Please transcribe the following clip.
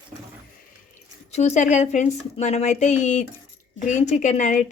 చూసారు కదా ఫ్రెండ్స్, మనమైతే ఈ గ్రీన్ చికెన్ అనేది.